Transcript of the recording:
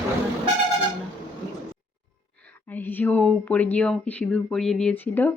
আর এই যে ও উপরে গিয়েও আমাকে সিঁদুর পরিয়ে দিয়েছিল।